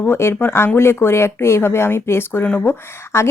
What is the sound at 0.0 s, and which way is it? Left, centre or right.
A woman's voice, left.